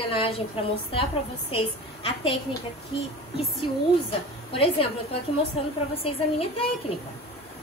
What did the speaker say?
Para mostrar para vocês a técnica que se usa. Por exemplo, eu tô aqui mostrando para vocês a minha técnica.